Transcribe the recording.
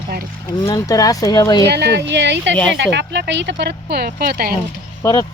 बारीक. आणि नंतर असं ह्या बाई हे फुल. याला इथं शेंडा हे असं. कापला का इथं परत फळ तयार होतं. परत.